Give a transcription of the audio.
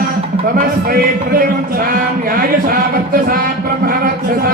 త్వమస్మై ప్రతిముంచాం యాయుషా Varchasa బ్రహ్మవర్చసా.